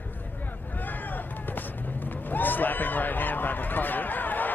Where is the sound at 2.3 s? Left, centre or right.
Left.